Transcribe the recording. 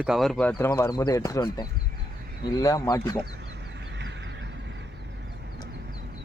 Cover பத்திரமா வரும்போது எடுத்துகிட்டு வந்துட்டேன், இல்லை மாட்டிப்போம்.